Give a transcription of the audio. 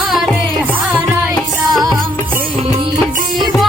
হারাইলাম এই জীবনে।